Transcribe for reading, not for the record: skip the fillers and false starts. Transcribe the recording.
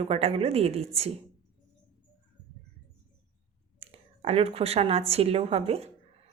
কাটাগুলো দিয়ে দিচ্ছি। আলুর খোসা না ছিললেও হবে।